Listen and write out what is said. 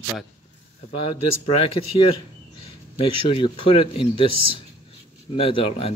But about this bracket here, make sure you put it in this middle and